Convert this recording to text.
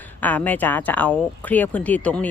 แม่จ๋าจะเอาเคลียร์พื้นที่ตรงนี้